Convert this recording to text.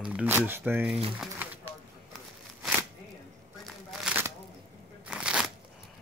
Do this thing.